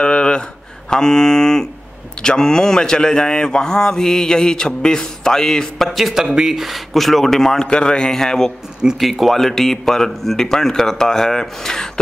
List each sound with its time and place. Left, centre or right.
0.0 s a sound: centre
0.8 s a man's voice: centre
5.9 s a man's voice: centre
9.0 s a man's voice: centre